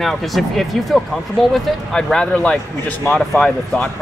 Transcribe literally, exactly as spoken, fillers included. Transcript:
Now, because if, if you feel comfortable with it, I'd rather like we just modify the thought.